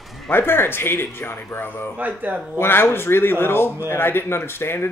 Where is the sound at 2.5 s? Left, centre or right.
Left.